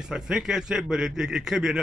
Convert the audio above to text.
I think that's it, but it could be another.